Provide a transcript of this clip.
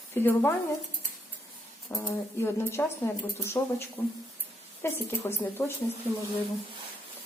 Філірування і одночасно якби тушовочку, десь якихось неточностей, можливо.